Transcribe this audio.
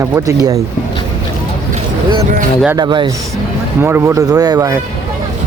પહોંચી ગયા છે. અને જાડાભાઈ મોઢું બોઢું ધોઈ આવ્યા છે.